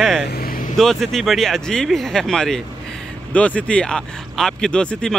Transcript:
है दोस्ती बड़ी अजीब ही है हमारी दोस्ती। आपकी दोस्ती।